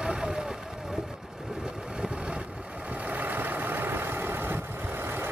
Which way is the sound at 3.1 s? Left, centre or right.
Right.